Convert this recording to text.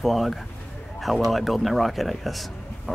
Vlog how well I build my rocket, I guess.